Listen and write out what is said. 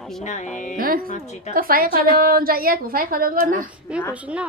Có phải khó đâu ra yên cũng phải khó đâu con nè.